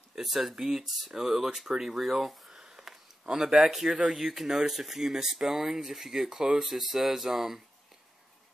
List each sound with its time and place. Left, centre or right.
0.1 s speech: centre
2.9 s a sound: centre
3.3 s speech: right
3.7 s speech: centre
6.6 s speech: centre